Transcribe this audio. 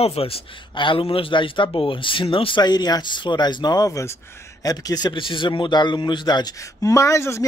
Novas, a luminosidade tá boa. Se não saírem hastes florais novas, é porque você precisa mudar a luminosidade. Mas as minhas